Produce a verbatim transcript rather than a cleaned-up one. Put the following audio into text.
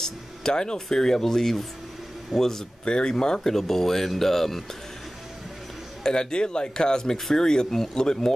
Dino Fury, I believe, was very marketable, and um, and I did like Cosmic Fury a little bit more.